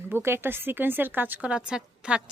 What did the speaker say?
বুকে একটা সিকোয়েন্সের কাজ করা থাকছে।